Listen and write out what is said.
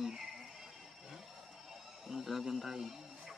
Nó ra chân tay.